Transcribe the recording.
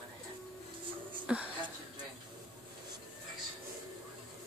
Got your drink.